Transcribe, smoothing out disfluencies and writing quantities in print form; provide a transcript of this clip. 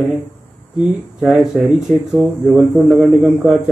हैं कि चाहे शहरी क्षेत्र हो, जबलपुर नगर निगम का,